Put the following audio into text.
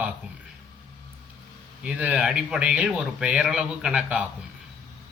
ஆகும். இது அடிப்படையில் ஒரு பெயரளவு கணக்காகும்.